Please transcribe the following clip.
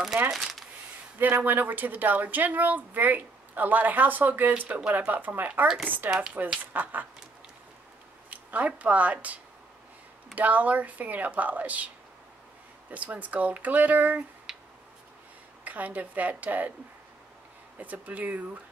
On that. Then I went over to the Dollar General. A lot of household goods, but what I bought for my art stuff was I bought dollar fingernail polish. This one's gold glitter, kind of that, it's a blue.